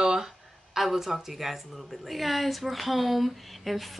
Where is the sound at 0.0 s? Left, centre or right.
Centre.